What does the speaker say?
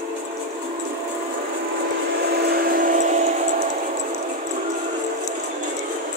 (no speech)